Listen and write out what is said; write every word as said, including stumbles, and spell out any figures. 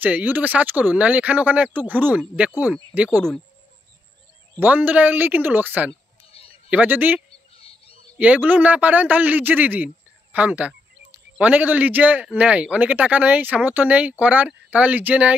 ইউটিউবে সার্চ করুন, নাহলে এখানে ওখানে একটু ঘুরুন, দেখুন, দিয়ে করুন। বন্ধ রাখলেই কিন্তু লোকসান। এবার যদি এগুলো না পারেন তাহলে লিজে দিয়ে দিন ফার্মটা। অনেকে তো লিজে নেয়, অনেকে টাকা নেয়, সামর্থ্য নেই করার, তারা লিজে নেয়।